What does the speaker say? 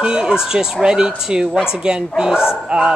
He is just ready to once again be